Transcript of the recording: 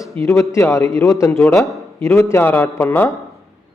26, 25ஓட 26 add பண்ணால்.